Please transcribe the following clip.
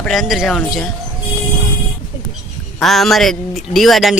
આપણે અંદર જવાનું છે. હા, અમારે દીવા દાંડી.